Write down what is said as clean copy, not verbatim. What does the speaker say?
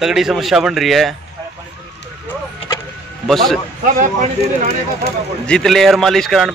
तगड़ी समस्या बन रही है। बस जीत ले हर मालिश कराने।